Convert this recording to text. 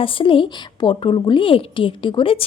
আসলেই পটলগুলি একটি একটি করে।